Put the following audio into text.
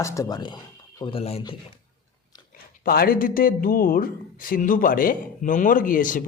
আসতে পারে কবিতার লাইন থেকে। পাড়ি দিতে দূর সিন্ধু পাড়ে নোঙর গিয়েছে।